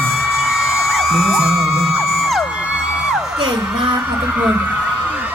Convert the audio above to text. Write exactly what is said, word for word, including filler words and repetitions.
너무 잘하는데. เก่งมากค่ะทุกคน。